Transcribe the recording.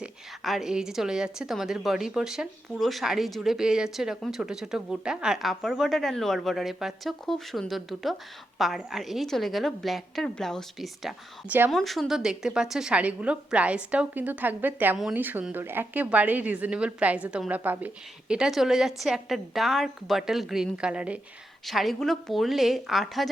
আর এই যে চলে যাচ্ছে তোমাদের বডি পোর্শন, পুরো শাড়ি জুড়ে পেয়ে যাচ্ছে এরকম ছোট ছোট বুটা, আর আপার border and lower বর্ডারে পাচ্ছ খুব সুন্দর দুটো পাড়। আর এই চলে গেল ব্ল্যাকটার ব্লাউজ পিসটা। যেমন সুন্দর দেখতে পাচ্ছ শাড়িগুলো, প্রাইসটাও কিন্তু থাকবে তেমনই সুন্দর, একেবারেই রিজনেবল প্রাইসে তোমরা পাবে। এটা চলে যাচ্ছে একটা dark bottle green কালারে। শাড়িগুলো পরলে 8000।